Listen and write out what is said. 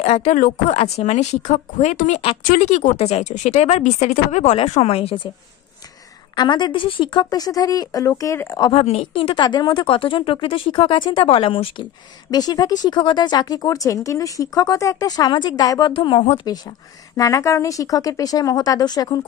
একটা লক্ষ্য আছে, মানে শিক্ষক হয়ে তুমি অ্যাকচুয়ালি কী করতে চাইছো সেটা এবার বিস্তারিতভাবে বলার সময় এসেছে। আমাদের দেশে শিক্ষক পেশাধারী লোকের অভাব নেই, কিন্তু তাদের মধ্যে কতজন প্রকৃত শিক্ষক আছেন তা বলা মুশকিল। বেশিরভাগই শিক্ষকতার চাকরি করছেন, কিন্তু শিক্ষকতা একটা সামাজিক দায়বদ্ধ মহৎ পেশা। নানা কারণে শিক্ষকের পেশায় মহৎ আদর্শ এখন